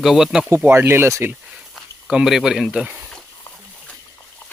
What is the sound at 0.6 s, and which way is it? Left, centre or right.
Speech, right.